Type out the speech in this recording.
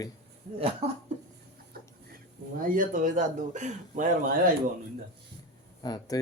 মাইয়া তো দাদু মায়ের মায়া আইব না। হ্যাঁ, তো।